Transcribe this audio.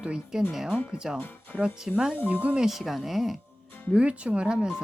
있겠네요. 그죠? 그렇지만 유금의 시간에 묘유충을 하면서.